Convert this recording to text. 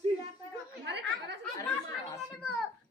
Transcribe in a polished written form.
আমারে।